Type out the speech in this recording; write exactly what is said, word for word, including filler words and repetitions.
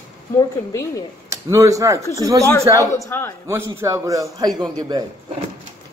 More convenient. No, it's not. Because once you travel, all the time. Once you travel, though, how you gonna get back?